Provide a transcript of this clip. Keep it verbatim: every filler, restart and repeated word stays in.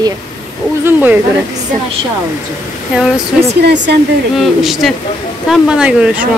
O uzun boya göre. Bana bizden aşağı olacak. He, orası öyle. Eskiden sen böyle giyinirdin. Hı, işte tam bana göre şu an.